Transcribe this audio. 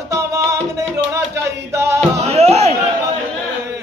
وانگ نہیں رونا چاہیدا۔